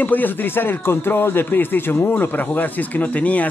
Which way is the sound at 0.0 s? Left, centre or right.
Left.